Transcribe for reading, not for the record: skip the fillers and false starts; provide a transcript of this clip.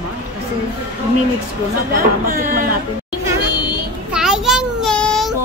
Kasi minix ko na para matikman natin.